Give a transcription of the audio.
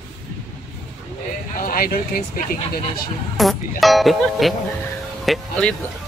Oh, I don't can speaking Indonesia. Little.